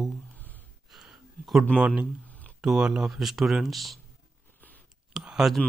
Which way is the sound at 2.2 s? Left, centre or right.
Centre.